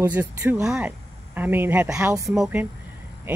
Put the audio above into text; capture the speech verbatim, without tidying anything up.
Was just too hot. I mean, had the house smoking.